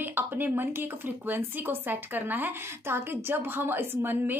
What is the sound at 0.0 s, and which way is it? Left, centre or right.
A woman's voice, right.